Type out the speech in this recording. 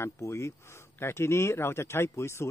ปุ๋ย แต่ทีนี้เราจะใช้ปุ๋ยสูตร